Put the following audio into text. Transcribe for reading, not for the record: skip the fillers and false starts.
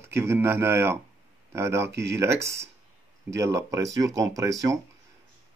كيف قلنا هنايا، هذا كيجي العكس ديال la pression، compression.